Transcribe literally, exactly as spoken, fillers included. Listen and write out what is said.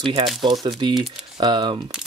We had both of the um,